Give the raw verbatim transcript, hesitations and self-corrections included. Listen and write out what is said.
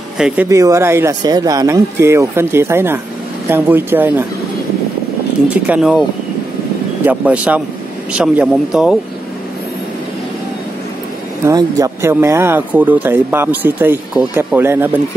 Thì cái view ở đây là sẽ là nắng chiều, các anh chị thấy nè, đang vui chơi nè, những chiếc cano dọc bờ sông, sông Dòng Ông Tố. Đó, dọc theo mé khu đô thị Palm City của Keppel Land ở bên kia.